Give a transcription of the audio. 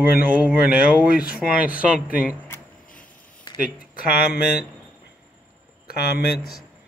And over, and I always find something that comments.